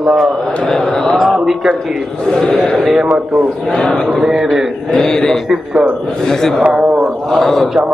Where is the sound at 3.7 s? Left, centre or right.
Left.